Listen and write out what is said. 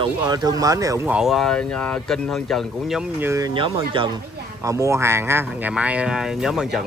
Thương mến thì ủng hộ kênh Hân Trần cũng giống như nhóm Hân Trần mua hàng ha. Ngày mai nhóm Hân Trần.